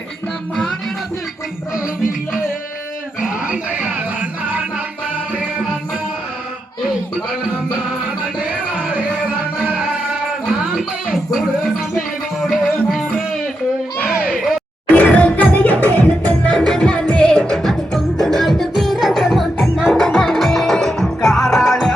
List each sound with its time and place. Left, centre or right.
10.4 s music: centre
11.1 s a sound: centre
11.9 s music: centre
14.3 s a sound: centre
14.9 s music: left
16.6 s music: centre